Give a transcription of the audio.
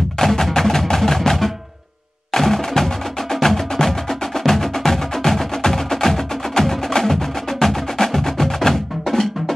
(no speech)